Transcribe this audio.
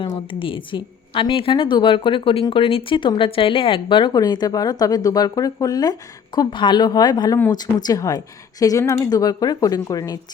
মধ্যে দিয়েছি। আমি এখানে দুবার করে কোটিং করে নিচ্ছি, তোমরা চাইলে একবারও করে নিতে পারো, তবে দুবার করে করলে খুব ভালো হয়, ভালো মুচমুচে হয়, সেই জন্য আমি দুবার করে কোটিং করে নিচ্ছি।